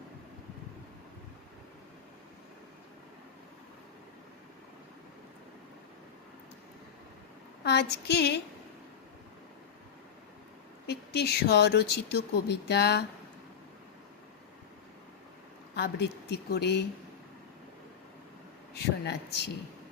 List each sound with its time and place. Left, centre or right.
7.6 s speech: left
10.8 s speech: left
15.7 s a sound: left
16.5 s speech: left
18.7 s speech: left